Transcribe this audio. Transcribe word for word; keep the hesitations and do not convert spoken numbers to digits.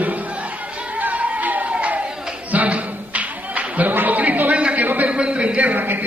Santo. Pero cuando Cristo venga, que no te encuentre en guerra, que te